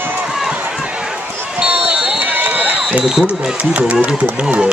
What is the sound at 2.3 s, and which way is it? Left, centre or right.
Run, right.